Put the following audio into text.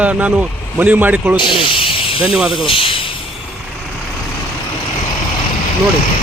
ನಾನು ಮನವಿ ಮಾಡಿಕೊಳ್ಳುತ್ತೇನೆ. ಧನ್ಯವಾದಗಳು. ನೋಡಿ.